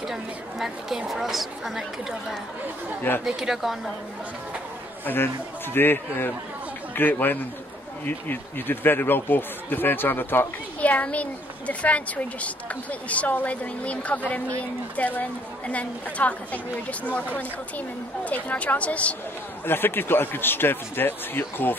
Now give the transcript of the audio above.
Could have meant the game for us, and it could have they could have gone on. And then today, great win, and you did very well both defence and attack. Yeah, I mean, defence were just completely solid. I mean, Liam covering me and Dylan, and then attack, I think we were just a more clinical team and taking our chances. And I think you've got a good strength and depth here at Cove.